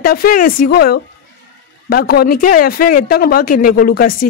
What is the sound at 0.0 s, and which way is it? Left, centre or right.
Speech, left.